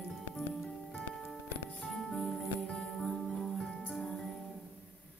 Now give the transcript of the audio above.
And hit me, baby, one more time.